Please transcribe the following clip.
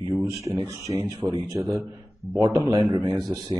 used in exchange for each other. Bottom line remains the same.